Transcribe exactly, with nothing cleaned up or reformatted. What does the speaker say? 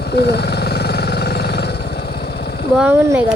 ఇగో బాగున్నాయి కదా.